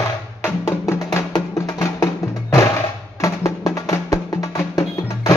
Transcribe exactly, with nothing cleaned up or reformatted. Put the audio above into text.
(no speech)